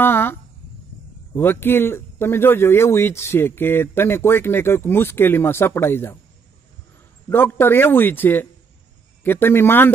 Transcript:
વકીલ તમે જોજો એવું ઈચ્છશે કે તમે કોઈક ને કોઈક મુશ્કેલીમાં સપડાઈ જાઓ. ડોક્ટર એવું ઈચ્છે કે તમે માંદા.